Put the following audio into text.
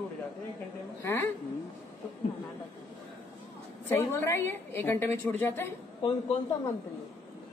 हैं? सही बोल रहा है ये, एक घंटे में छूट जाते हैं। कौन सा मंत्री?